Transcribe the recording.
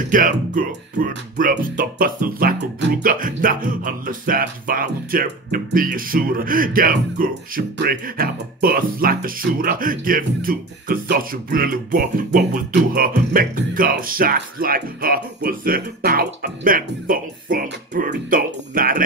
Get a girl, pretty rebel, start busting like a Ruger. Not unless I volunteer to be a shooter. Get a girl, she bring, have a bust like a shooter. Give it to her, cause all she really want, what was do her. Make the call shots like her was in power. A megaphone from a pretty thong, not.